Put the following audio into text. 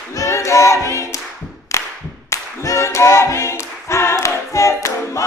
Look at me. Look at me. I'm a testimony.